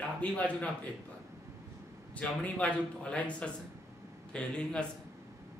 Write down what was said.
ડાબી બાજુના પેજ પર જમણી બાજુ ટોલેન્સ હશે, ફેલિંગ હશે.